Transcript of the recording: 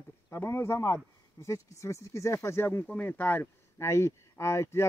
Tá bom, meus amados? Se vocês quiserem fazer algum comentário aí,